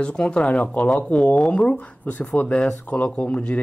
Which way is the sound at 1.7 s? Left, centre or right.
Left.